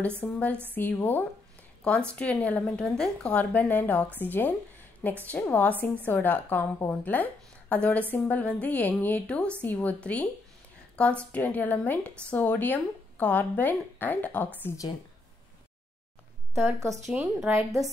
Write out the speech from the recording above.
Symbol CO, constituent element வந்து carbon and oxygen. Next washing soda காம்பவுண்டில் அதோட simple வந்து Na2CO3, constituent element sodium, carbon and oxygen. Third question, write the